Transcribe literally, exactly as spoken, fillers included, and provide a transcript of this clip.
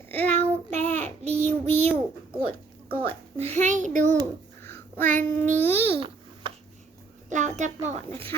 เราแบบรีวิวกดกดให้ดู วันนี้ เราจะบอกนะคะ